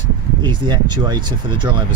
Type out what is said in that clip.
is the actuator for the driver's